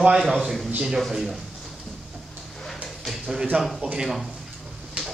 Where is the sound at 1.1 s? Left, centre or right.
Centre.